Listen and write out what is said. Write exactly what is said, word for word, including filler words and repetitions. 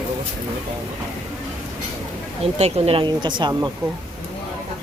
Antay ko na lang yung kasama ko.